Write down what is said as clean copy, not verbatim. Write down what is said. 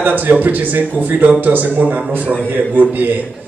That to your preaching say Kofi doctor say Mona no from here go there.